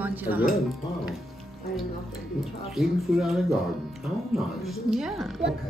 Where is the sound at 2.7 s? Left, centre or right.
Centre.